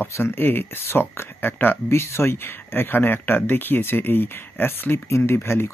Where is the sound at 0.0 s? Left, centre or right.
Left.